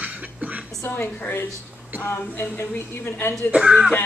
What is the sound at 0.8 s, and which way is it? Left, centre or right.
Speech, left.